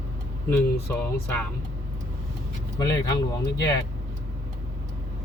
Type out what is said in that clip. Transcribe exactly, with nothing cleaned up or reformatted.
หนึ่งสองสาม หมายเลขทางหลวงนี่แยก